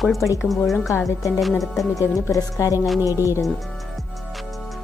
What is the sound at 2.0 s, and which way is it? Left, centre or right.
Speech, left.